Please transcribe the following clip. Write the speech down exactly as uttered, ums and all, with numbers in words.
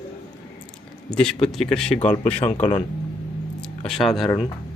দেশ পত্রিকার সে গল্প সংকলন অসাধারণ।